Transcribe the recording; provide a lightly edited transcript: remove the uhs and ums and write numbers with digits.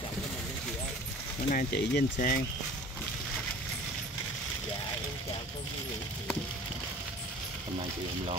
Bữa nay chị với anh Sang. Dạ em chào cô Duy Nguyễn Thiện. Hôm nay chị em lo.